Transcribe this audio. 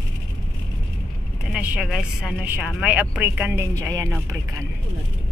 Ito na siya guys, ano siya. May African din siya. Ayan, African.